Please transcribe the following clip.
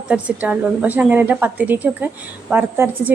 വറുത്തരച്ചിട്ടാണല്ലോ. പക്ഷെ അങ്ങനെയല്ല, പത്തിരിക്കൊക്കെ വറുത്തരച്ച്.